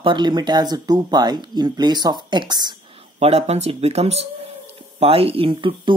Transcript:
Upper limit as 2 pi in place of x, what happens? It becomes pi into 2.